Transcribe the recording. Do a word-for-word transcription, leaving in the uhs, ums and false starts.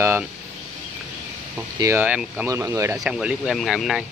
Thì em cảm ơn mọi người đã xem clip của em ngày hôm nay.